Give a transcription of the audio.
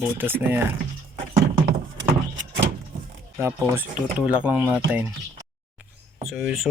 Butas na yan. Tapos itutulak lang natin. So.